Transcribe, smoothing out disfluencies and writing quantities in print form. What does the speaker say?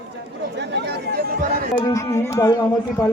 त्या दिवशी ही बाळूमामाची पालखी.